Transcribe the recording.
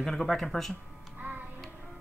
You gonna go back in person?